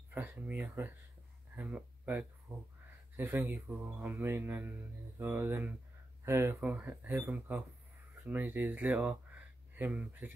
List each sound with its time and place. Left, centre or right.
0.1 s speech: right